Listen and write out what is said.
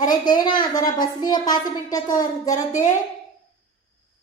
अरे दे ना जरा, बसली आहे 5 मिनिटं तर जरा दे.